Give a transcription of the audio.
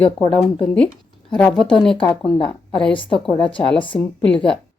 కూడా ఉంటుంది. రవ్వతోనే కాకుండా రైస్తో కూడా చాలా సింపుల్గా.